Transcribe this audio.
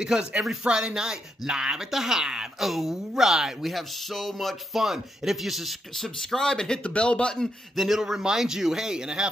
Because every Friday night, live at the Hive, oh right, we have so much fun. And if you subscribe and hit the bell button, then it'll remind you, hey, in a half